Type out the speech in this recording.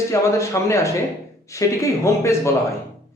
আমাদের সামনে আসে সেটিকেই হোম পেজ বলা হয়।